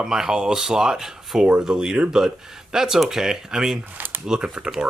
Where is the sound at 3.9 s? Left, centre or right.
Right.